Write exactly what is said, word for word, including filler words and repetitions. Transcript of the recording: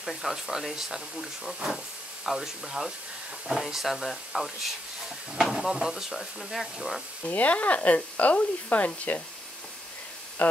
Ik spreek trouwens voor alleenstaande moeders hoor, of ouders überhaupt. Alleenstaande ouders. Want man, dat is wel even een werkje hoor. Ja, een olifantje.